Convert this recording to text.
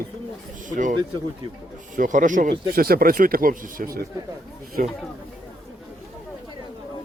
Суму, потім йдеться готівка. Все, хорошо. Все, все, працюйте, хлопці, все, все. Все.